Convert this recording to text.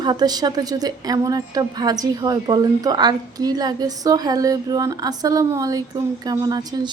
ভাতের সাথে যদি এমন একটা ভাজি হয় বলেন তো আর কি লাগে। So hello everyone, আসসালামু আলাইকুম, কেমন আছেন?